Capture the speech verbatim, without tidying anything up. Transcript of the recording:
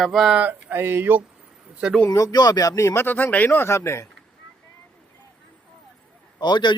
แบบว่าไอ้ยกสะดุ้งยกย่อแบบนี้มาจากทางไหนเนาะครับเนี่ย อ๋อเจ้า